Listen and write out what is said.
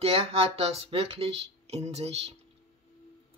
Der hat das wirklich in sich.